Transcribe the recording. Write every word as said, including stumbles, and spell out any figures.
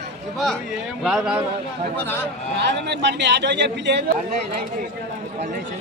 మనం ఆటో చెప్పి లేదు.